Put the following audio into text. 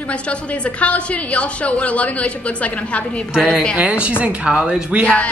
Through my stressful days as a college student, y'all show what a loving relationship looks like, and I'm happy to be part of the family. And she's in college. We have